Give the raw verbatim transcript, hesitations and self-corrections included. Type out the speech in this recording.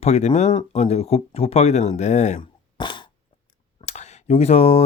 곱하게 되면 어, 이제 곱, 곱하게 되는데 여기서.